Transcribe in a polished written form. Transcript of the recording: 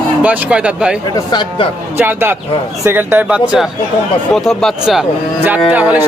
বয়স কয় দাঁত ভাই? এটা চার দাঁত। চার দাঁত। সেকেন্ড টাইম বাচ্চা। প্রথম বাচ্চা। প্রথম বাচ্চা। যাত্রা হলে।